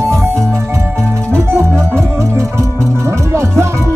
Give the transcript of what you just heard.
Mucho me acuerdo de ti. Amiga Sandy.